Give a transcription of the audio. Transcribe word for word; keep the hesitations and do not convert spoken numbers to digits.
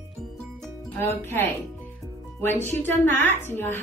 Okay, once you've done that and you're